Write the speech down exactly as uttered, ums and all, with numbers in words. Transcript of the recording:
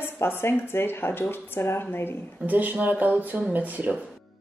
Սպասենք ձեր հաջորդ ծրարներին։ Ձեզ շնորհակալություն, մեծ սիրով։